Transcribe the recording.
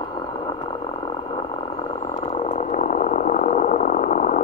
(no speech)